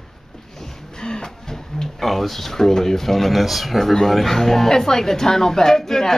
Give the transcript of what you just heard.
Oh, this is cruel that you're filming this for everybody. It's like the tunnel, but you know.